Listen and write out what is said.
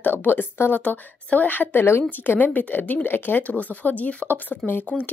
اطباق السلطة، سواء حتى لو انت كمان بتقدمي الأكلات والوصفات دي في أبسط ما يكون.